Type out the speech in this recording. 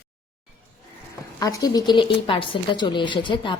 আজকে বিকেলে এই পার্সেলটা চলে এসেছে, তা।